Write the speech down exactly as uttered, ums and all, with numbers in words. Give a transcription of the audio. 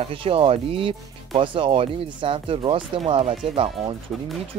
چرخش عالی، پاس عالی می‌ده سمت راست محوطه و آنتونی می‌تونه.